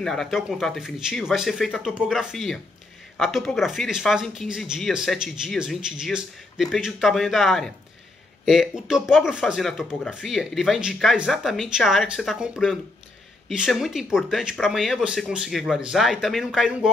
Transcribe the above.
Até o contrato definitivo, vai ser feita a topografia. A topografia eles fazem 15 dias, 7 dias, 20 dias, depende do tamanho da área. O topógrafo fazendo a topografia, ele vai indicar exatamente a área que você está comprando. Isso é muito importante para amanhã você conseguir regularizar e também não cair num golpe.